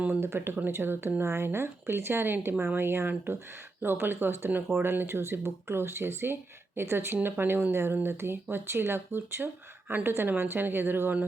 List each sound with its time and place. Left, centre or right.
0.1 s speech: right